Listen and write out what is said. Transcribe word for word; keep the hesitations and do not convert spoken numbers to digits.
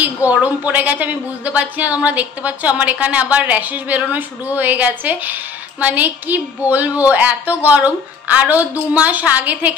গরম পড়ে গেছে আমি বুঝতে পারছি না। তোমরা দেখতে পাচ্ছ আমার এখানে আবার র্যাশেস বেরোনো শুরু হয়ে গেছে। মানে কি বলবো, এত গরম। আরও দু মাস আগে থেকে।